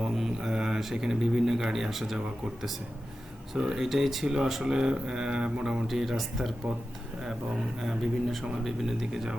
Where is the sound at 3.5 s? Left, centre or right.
Centre.